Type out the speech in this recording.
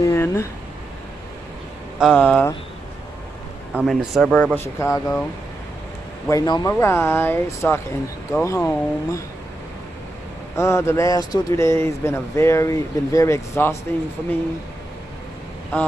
I'm in the suburb of Chicago, waiting on my ride so I can go home. The last 2 or 3 days been very exhausting for me.